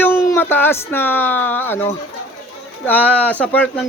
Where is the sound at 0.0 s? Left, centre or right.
Centre.